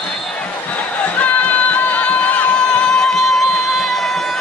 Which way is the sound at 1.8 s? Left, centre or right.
Left.